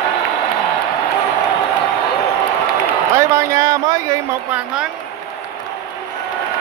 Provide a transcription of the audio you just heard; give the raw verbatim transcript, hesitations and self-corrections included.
Tây Ban Nha mới ghi một bàn thắng.